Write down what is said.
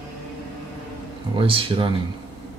Why is he running?